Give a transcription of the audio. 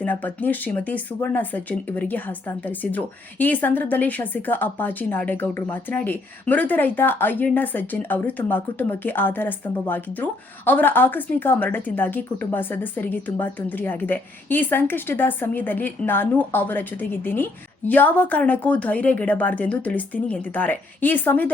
ಪತ್ನಿ ಶ್ರೀಮತಿ ಸುವರ್ಣ ಸಜ್ಜನ್ ಇವರಿಗೆ ಹಸ್ತಾಂತರಿಸಿದರು. ಈ ಸಂದರ್ಭದಲ್ಲಿ ಶಾಸಕ ಅಪ್ಪಾಜಿ ನಾಡಗೌಡರು ಮಾತನಾಡಿ, ಮೃತ ರೈತ ಅಯ್ಯಣ್ಣ ಸಜ್ಜನ್ ಅವರು ತಮ್ಮ ಕುಟುಂಬಕ್ಕೆ ಆಧಾರ ಸ್ತಂಭವಾಗಿದ್ದರು. ಅವರ ಆಕಸ್ಮಿಕ ಮರಣದಿಂದಾಗಿ ಕುಟುಂಬ ಸದಸ್ಯರಿಗೆ ತುಂಬಾ ತೊಂದರೆಯಾಗಿದೆ. ಈ ಸಂಕಷ್ಟದ ಸಮಯದಲ್ಲಿ ನಾನು ಅವರ ಜೊತೆಗಿದ್ದೀನಿ. ಯಾವ ಕಾರಣಕ್ಕೂ ಧೈರ್ಯಗೆಡಬಾರದೆಂದು ತಿಳಿಸ್ತೀನಿ ಎಂದಿದ್ದಾರೆ. ಈ ಸಮಯದಲ್ಲಿ.